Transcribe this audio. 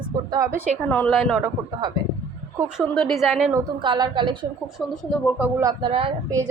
করতে হবে, সেখানে অনলাইন অর্ডার করতে হবে। খুব সুন্দর ডিজাইনের নতুন কালার কালেকশন, খুব সুন্দর সুন্দর বোরকাগুলো আপনারা পেয়ে।